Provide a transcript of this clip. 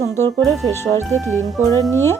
সুন্দর করে face wash দিয়ে ক্লিন করে নিয়ে।